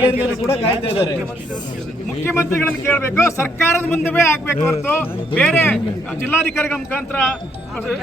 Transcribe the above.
ಕೂಡ ಕಾಯ್ತಾ ಇದ್ದಾರೆ. ಮುಖ್ಯಮಂತ್ರಿಗಳನ್ನು ಕೇಳಬೇಕು, ಸರ್ಕಾರದ ಮುಂದೆವೇ ಆಗ್ಬೇಕು ಹೊರತು ಬೇರೆ ಜಿಲ್ಲಾಧಿಕಾರಿಗಳ ಮುಖಾಂತರ.